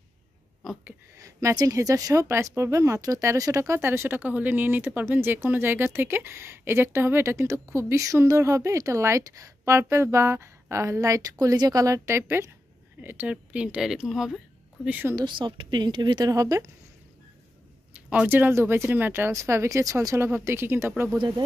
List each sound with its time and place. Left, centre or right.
0.6 s a sound: centre
1.1 s speech: right
4.2 s speech: right
13.3 s speech: centre
15.1 s speech: right
16.3 s speech: right
17.9 s speech: right
19.3 s speech: right
20.3 s speech: right